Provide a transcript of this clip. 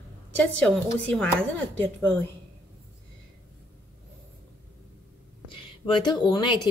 Chất chống oxy hóa rất là tuyệt vời. Với thức uống này thì